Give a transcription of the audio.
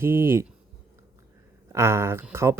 ที่ เขา